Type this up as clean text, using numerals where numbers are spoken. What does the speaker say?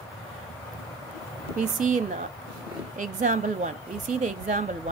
We see in example 1. We see the example.